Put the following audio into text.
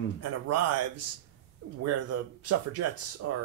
and arrives where the suffragettes are.